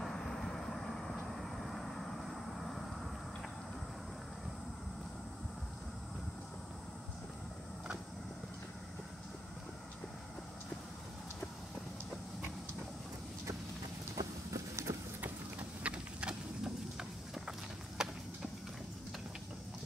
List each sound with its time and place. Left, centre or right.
0.0 s vehicle: centre
14.1 s clip-clop: right
15.8 s a sound: centre